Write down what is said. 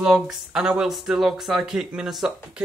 Logs, and I will still logs. I keep Minnesota.